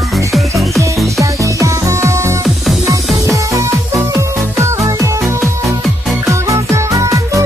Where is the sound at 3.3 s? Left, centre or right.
Right.